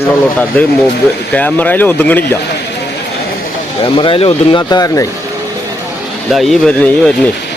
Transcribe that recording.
അത് ക്യാമറയിൽ ഒതുങ്ങണില്ല, ക്യാമറയിൽ ഒതുങ്ങാത്ത കാരണേ. ഇതാ ഈ വരുന്നേ, ഈ വരുന്നേ.